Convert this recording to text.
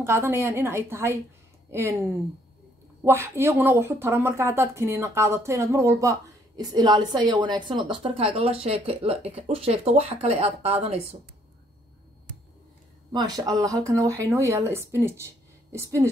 Qaadanayaan in ay tahay wax iyaguna wax u tara. Marka haddaad kiniina qaadato, inaad mar walba is ilaaliso ayaa wanaagsan oo dhakhtarkaaga u sheegto waxa kale aad qaadanayso. Maasha Allah, halkana waxaa inoo yaalla spinach.